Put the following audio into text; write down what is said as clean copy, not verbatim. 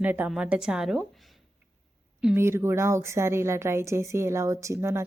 టమాటా చారు. మీరు కూడా ఒకసారి ఇలా ట్రై చేసి ఎలా వచ్చిందో నాకు.